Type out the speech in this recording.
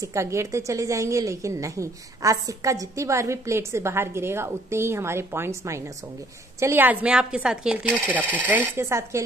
सिक्का गिरते चले जाएंगे, लेकिन नहीं, आज सिक्का जितनी बार भी प्लेट से बाहर गिरेगा उतने ही हमारे पॉइंट्स माइनस होंगे। चलिए आज मैं आपके साथ खेलती हूँ, फिर अपने फ्रेंड्स के साथ खेल।